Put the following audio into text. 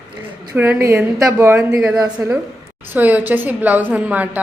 చూడండి ఎంత బాగుంది కదా అసలు. సో ఇది వచ్చేసి బ్లౌజ్ అనమాట.